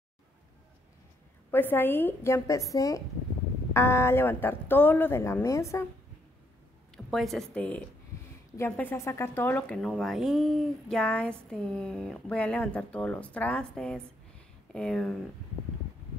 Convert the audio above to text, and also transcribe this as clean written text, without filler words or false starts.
Pues ahí ya empecé a levantar todo lo de la mesa. Pues ya empecé a sacar todo lo que no va ahí. Ya voy a levantar todos los trastes.